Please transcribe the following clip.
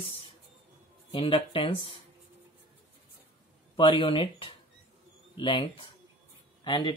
Inductance per unit length and it.